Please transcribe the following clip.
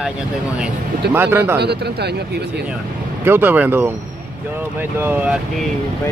Años tengo en eso. Más de 30 años. Más de 30 años aquí vendiendo. Señor. ¿Qué usted vende, don? Yo vendo aquí,